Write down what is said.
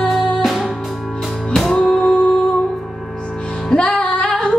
Hoes, la.